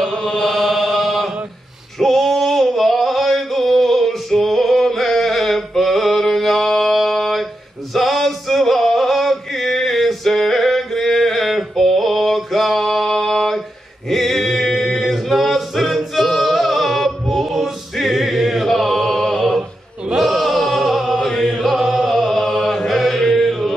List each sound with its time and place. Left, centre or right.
0.1 s chant: centre
0.5 s chant: centre
2.0 s a sound: centre
7.9 s male singing: centre
18.7 s mantra: centre
20.2 s chant: centre
21.2 s chant: centre
21.5 s chant: centre